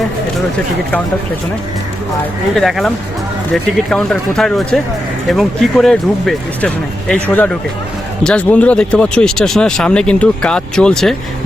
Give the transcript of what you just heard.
এটা রয়েছে ticket counter পেছনে। আর এইটা দেখালাম যে টিকিট কাউন্টার কোথায় রয়েছে এবং কি করে ঢুকবে স্টেশনে, এই সোজা ঢুকে। জাস্ট বন্ধুরা দেখতে পাচ্ছ স্টেশনের সামনে কিন্তু কাজ চলছে।